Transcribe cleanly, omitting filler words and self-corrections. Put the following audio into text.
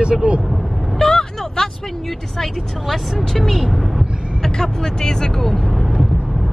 Ago. No, that's when you decided to listen to me a couple of days ago.